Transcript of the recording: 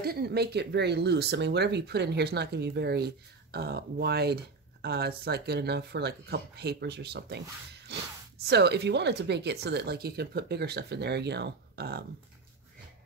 I didn't make it very loose. I mean, whatever you put in here is not going to be very wide. It's like good enough for like a couple papers or something. So if you wanted to make it so that like you can put bigger stuff in there, you know,